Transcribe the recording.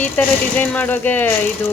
ಈ ಥರ ಡಿಸೈನ್ ಮಾಡುವಾಗ ಇದು.